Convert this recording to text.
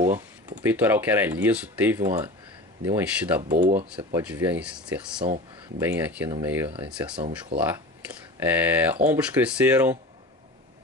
O peitoral que era liso deu uma enchida boa. Você pode ver a inserção bem aqui no meio, a inserção muscular. Ombros cresceram.